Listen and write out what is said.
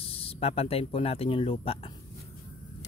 Papantayin po natin yung lupa.